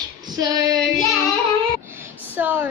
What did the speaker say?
So yeah. So.